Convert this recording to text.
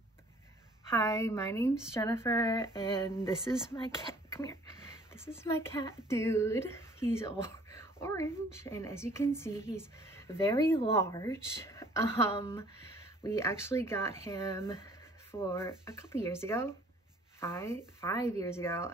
Hi, my name's Jennifer, and this is my cat. Come here. This is my cat, Doode. He's orange, and as you can see, he's very large. We actually got him for a couple years ago, five years ago.